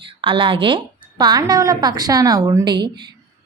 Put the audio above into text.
అలాగే పాండవుల పక్షాన ఉండి.